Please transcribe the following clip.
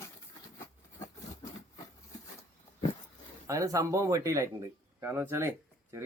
അങ്ങനെ സംഭവം വെട്ടിയിലായിട്ടുണ്ട്. കാരണം വെച്ചാലേ ചെറിയ